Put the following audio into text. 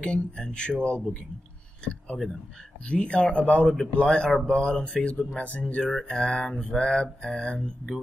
And show all booking. Okay, then we are about to deploy our bot on Facebook Messenger and web and Google.